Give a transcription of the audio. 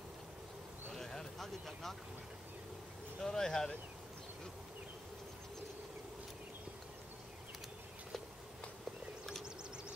Thought I had it. How did that not go in? Thought I had it.